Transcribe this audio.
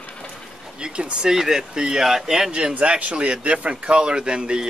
You can see that the engine's actually a different color than the